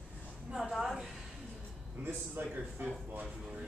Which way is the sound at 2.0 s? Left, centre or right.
Right.